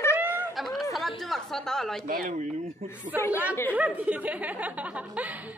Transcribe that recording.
Salad chu vak sawt ta loi te. Salad.